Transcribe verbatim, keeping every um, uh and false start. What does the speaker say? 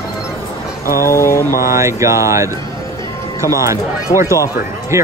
Oh my God. Come on. Fourth offer. Here.